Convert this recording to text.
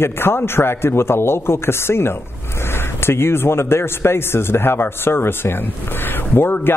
Had contracted with a local casino to use one of their spaces to have our service in. Word got